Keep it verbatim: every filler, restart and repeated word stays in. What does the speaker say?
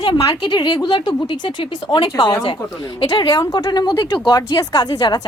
মার্কেটে রেগুলার তো বুটিক্সের থ্রি পিস অনেক পাওয়া যায়। এটা রেয়ন কটনের মধ্যে একটু গর্জিয়াস কাজে যারা।